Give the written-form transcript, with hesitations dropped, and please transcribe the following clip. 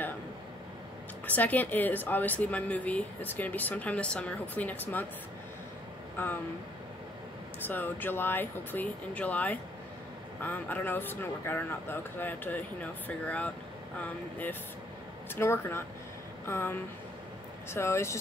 Second is obviously my movie. It's going to be sometime this summer, hopefully next month. So July, hopefully in July. I don't know if it's going to work out or not though, because I have to, you know, figure out if it's going to work or not. So it's just